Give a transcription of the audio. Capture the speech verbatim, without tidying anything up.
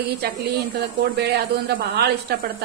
ಚಕ್ಲಿ ಇಂಥದ ಕೋಡ್ಬೇಳೆ ಅದು ಅಂದ್ರ ಬಹಳ ಇಷ್ಟ ಪಡ್ತಾರ.